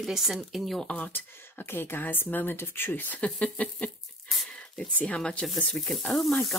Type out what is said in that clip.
Lesson in your art. Okay, guys, moment of truth. Let's see how much of this we can... Oh my